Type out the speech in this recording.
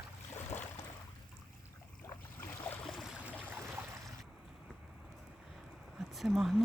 А це магнолія.